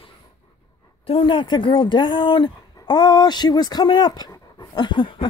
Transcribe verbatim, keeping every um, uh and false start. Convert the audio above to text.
Don't knock the girl down. Oh, she was coming up.